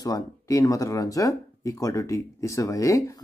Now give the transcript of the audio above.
1 10 मात्र रहन्छ, equal to T. त्यसो भए।